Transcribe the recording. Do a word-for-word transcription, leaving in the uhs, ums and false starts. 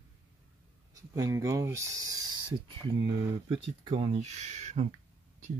C'est pas une gorge, c'est une petite corniche, un petit